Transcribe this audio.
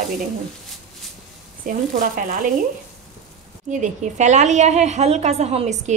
भी नहीं। इसे हम थोड़ा फैला लेंगे। ये देखिए फैला लिया है। हल्का सा हम इसके